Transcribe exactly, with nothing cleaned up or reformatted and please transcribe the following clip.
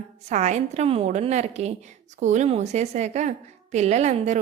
సాయంత్రం మూడున్నరకి స్కూలు మూసేశాక పిల్లలందరూ.